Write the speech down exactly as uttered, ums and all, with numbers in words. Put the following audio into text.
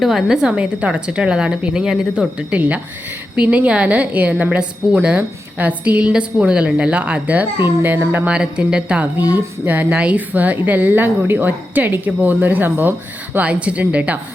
വന്ന സമയത്ത് തുടച്ചിട്ടുള്ളതാണ്. പിന്നെ ഞാനിത് തൊട്ടിട്ടില്ല. പിന്നെ ഞാൻ നമ്മുടെ സ്പൂണ്, സ്റ്റീലിന്റെ സ്പൂണുകളുണ്ടല്ലോ അത്, പിന്നെ നമ്മുടെ മരത്തിന്റെ തവി, നൈഫ്, ഇതെല്ലാം കൂടി ഒറ്റയടിക്ക് പോകുന്നൊരു സംഭവം വാങ്ങിച്ചിട്ടുണ്ട് കേട്ടോ.